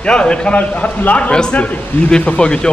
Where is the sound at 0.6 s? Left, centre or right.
Left.